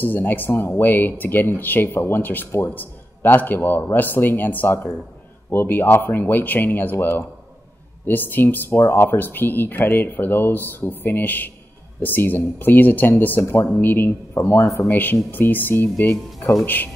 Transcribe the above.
Is an excellent way to get in shape for winter sports. Basketball, wrestling, and soccer will be offering weight training as well. This team sport offers PE credit for those who finish the season. Please attend this important meeting. For more information, please see Big Coach.